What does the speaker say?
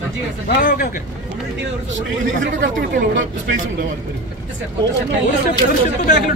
Okay okay. ഇതിലൂടെ കടത്തി വിട്ടോളൂ, ഇവിടെ സ്പേസ് ഉണ്ട്. ഒരു സ്റ്റെപ്പ് ബാക്കിലോട്ട്.